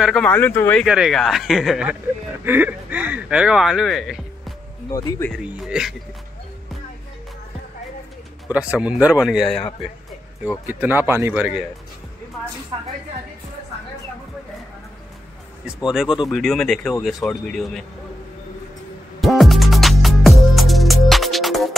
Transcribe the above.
मेरे को मालूम तू वही करेगा। मेरे को मालूम है। नदी बह रही है, पूरा समुंदर बन गया है यहाँ पे। देखो कितना पानी भर गया है। इस पौधे को तो वीडियो में देखे होगे, शॉर्ट वीडियो में।